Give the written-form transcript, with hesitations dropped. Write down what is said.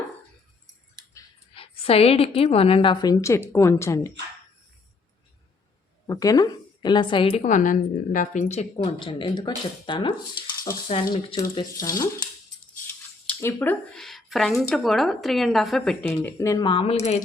సైడ్కి 1.5 ఇంచ్ ఎక్కువ ఉంచండి, ఓకేనా? ఇలా సైడ్కి 1.5 ఇంచ్ ఎక్కువ ఉంచండి. ఎందుకో చెప్తాను, ఒకసారి మీకు చూపిస్తాను. ఇప్పుడు ఫ్రంట్ కూడా 3.5 పెట్టేయండి. నేను మామూలుగా అయితే.